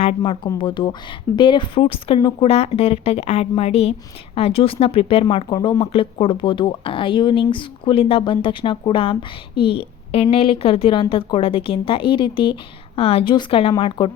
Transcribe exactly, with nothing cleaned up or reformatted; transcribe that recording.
Add ಮಾಡ್ಕೊಬೋದು. ಬೇರೆ ಫ್ರೂಟ್ಸ್ಗಳನ್ನೂ ಕೂಡ ಡೈರೆಕ್ಟಾಗಿ ಆ್ಯಡ್ ಮಾಡಿ ಜ್ಯೂಸನ್ನ ಪ್ರಿಪೇರ್ ಮಾಡಿಕೊಂಡು ಮಕ್ಳಿಗೆ ಕೊಡ್ಬೋದು. ಈವ್ನಿಂಗ್ ಸ್ಕೂಲಿಂದ ಬಂದ ತಕ್ಷಣ ಕೂಡ ಈ ಎಣ್ಣೆಯಲ್ಲಿ ಕರಿದಿರೋಂಥದ್ದು ಕೊಡೋದಕ್ಕಿಂತ ಈ ರೀತಿ ಜ್ಯೂಸ್ಗಳನ್ನ ಮಾಡಿಕೊಟ್ರೆ.